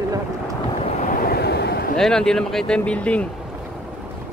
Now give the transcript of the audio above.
Ayun, hindi na makita yung building.